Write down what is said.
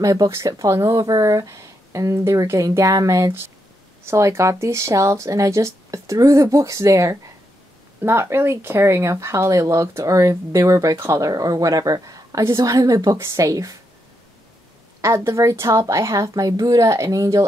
My books kept falling over and they were getting damaged. So I got these shelves and I just threw the books there, not really caring of how they looked or if they were by color or whatever. I just wanted my books safe. At the very top, I have my Buddha, an angel,